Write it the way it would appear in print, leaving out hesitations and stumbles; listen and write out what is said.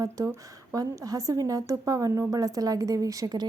ಮತ್ತು ಒಂದು ಹಸುವಿನ ತುಪ್ಪವನ್ನು ಬಳಸಲಾಗಿದೆ ವೀಕ್ಷಕರೇ.